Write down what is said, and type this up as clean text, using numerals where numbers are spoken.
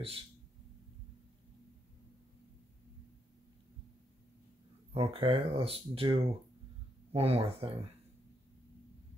Okay, let's do one more thing.